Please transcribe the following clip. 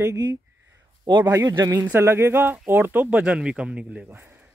और भाइयों ज़मीन से लगेगा और तो वजन भी कम निकलेगा।